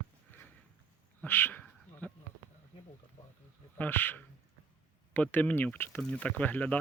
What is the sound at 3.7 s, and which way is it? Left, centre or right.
Speech, left.